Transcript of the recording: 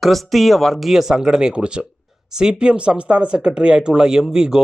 ക്രിസ്തീയ വർഗീയ സംഘടനയെക്കുറിച്ച് CPM സംസ്ഥാന സെക്രട്ടറി ആയിട്ടുള്ള MV.